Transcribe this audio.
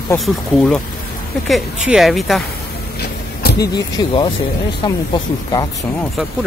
Po' sul culo, perché ci evita di dirci cose e stiamo un po' sul cazzo, no? Pure.